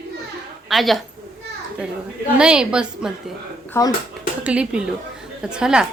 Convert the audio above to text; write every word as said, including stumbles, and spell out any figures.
आजा. तर बघा. नाही, बस म्हणते, खाऊन थकली पिल्लू. तर चला.